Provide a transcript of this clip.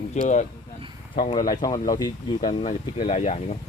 ผมเชื่อ ช่องหลายๆช่องเราที่อยู่กันน่าจะพลิกหลายๆอย่างอยู่เนาะ